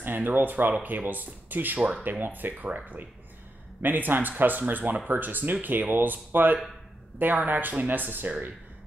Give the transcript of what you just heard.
And their old throttle cable's too short, they won't fit correctly. Many times customers want to purchase new cables, but they aren't actually necessary.